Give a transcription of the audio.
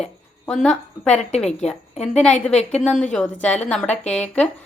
ഒന്ന് പുരട്ടി വെക്കുക. എന്തിനാണ് ഇത് വെക്കുന്നതെന്ന് ചോദിച്ചാൽ നമ്മുടെ കേക്ക്